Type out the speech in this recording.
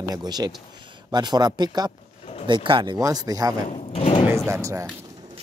Negotiate. But for a pickup, they can, once they have a place that.